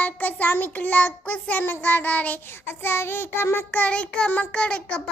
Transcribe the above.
சாமிக்குள்ளாக்கு செமக்காரே அசரி கமக்கரை கமக்கரை.